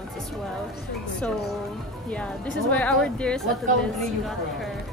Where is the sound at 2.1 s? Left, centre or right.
Centre.